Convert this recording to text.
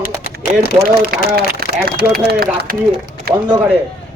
এরপরেও তারা একজোট হয়ে রাত্রি অন্ধকারে।